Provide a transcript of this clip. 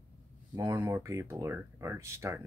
More and more people are starting.